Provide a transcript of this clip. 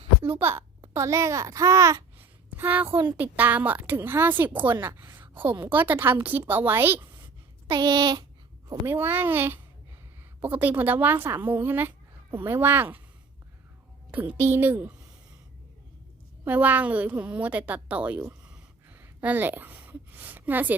รู้ปะตอนแรกอะถ้าคนติดตามอะถึง50คนอะผมก็จะทำคลิปเอาไว้ แต่ผมไม่ว่างไง ปกติผมจะว่าง3 โมงใช่ไหม ผมไม่ว่าง ถึงตี 1ไม่ว่างเลย ผมมัวแต่ตัดต่ออยู่ นั่นแหละ น่าเสีย